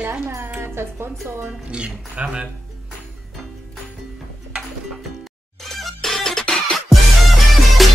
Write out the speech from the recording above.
Salamat sa sponsor. Salamat.